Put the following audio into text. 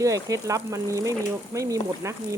รื่อยๆ เคล็ดลับมันมีไม่มีหมดนะมี